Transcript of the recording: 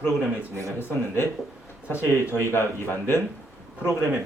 프로그램을 진행을 했었는데, 사실 저희가 이 만든 프로그램의